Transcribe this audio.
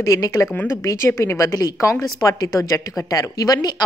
ఎన్నికలకు ముందు బీజేపీని వదిలి కాంగ్రెస్ పార్టీతో జట్టు కట్టారు. ఇవన్నీ